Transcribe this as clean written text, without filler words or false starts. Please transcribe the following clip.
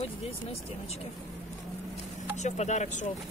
Вот здесь на стеночке. Еще в подарок шел.